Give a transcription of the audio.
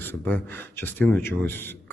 Себе частиною чогось.